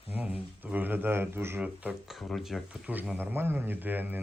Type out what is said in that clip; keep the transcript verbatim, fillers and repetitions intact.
Ну, виглядає дуже так, вроді як потужно, нормально, ніде не.